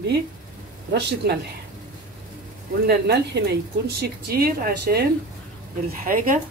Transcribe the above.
بيه رشه ملح. قلنا الملح ما يكونش كتير عشان الحاجة.